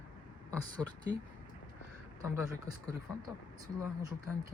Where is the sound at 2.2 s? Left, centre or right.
Centre.